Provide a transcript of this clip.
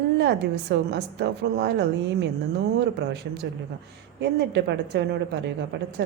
എല്ലാ ദിവസവും അസ്തഗ്ഫിറുല്ലാഹിൽ അലീം എന്ന് 100 പ്രാവശ്യം ചൊല്ലുക. എന്നിട്ട് പടച്ചവനോട് പറയുക, പടച്ച.